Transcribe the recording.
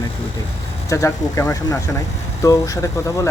নাকি ওইটাই। আচ্ছা যাক, ও ক্যামেরার সামনে আসে নাই, তো ওর সাথে কথা বলে।